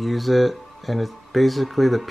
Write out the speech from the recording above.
Use it, and it's basically the